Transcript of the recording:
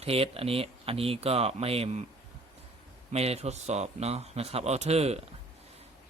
Test อันนี้ก็ไม่ได้ทดสอบเนาะนะครับ Other.